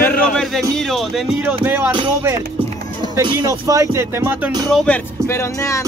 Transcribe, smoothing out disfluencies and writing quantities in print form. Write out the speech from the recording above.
Es Robert De Niro, De Niro veo a Robert. The King of Fighter, te mato en Robert. Pero nada,